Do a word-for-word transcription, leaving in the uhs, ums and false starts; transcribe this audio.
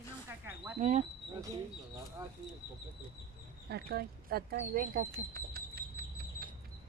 Mira. Acá, acá, y venga acá.